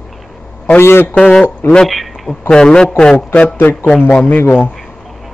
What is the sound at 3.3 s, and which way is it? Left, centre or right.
Speech, left.